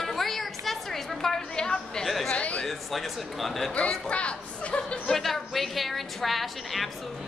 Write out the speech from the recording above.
We're your accessories. We're part of the outfit. Yeah, exactly. Right? It's like I said, Condad We're your cosplay. props. With our wig hair and trash and absolute